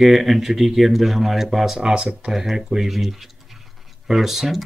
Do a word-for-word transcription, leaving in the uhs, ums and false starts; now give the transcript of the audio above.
के एंटिटी के अंदर हमारे पास आ सकता है कोई भी पर्सन।